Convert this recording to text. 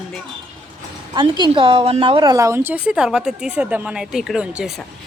అందుకే ఇంకా 1 అవర్ అలా ఉంచేసి తర్వాత తీసేద్దామని అయితే ఇక్కడ ఉంచేసా.